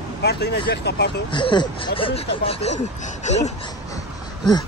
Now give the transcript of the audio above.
Парто ина ҷехта парто. Парто.